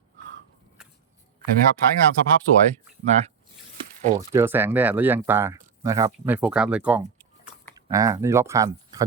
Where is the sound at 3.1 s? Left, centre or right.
Right.